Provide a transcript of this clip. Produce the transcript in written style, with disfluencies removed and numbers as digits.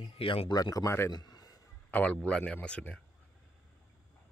Yang bulan kemarin, awal bulan ya maksudnya.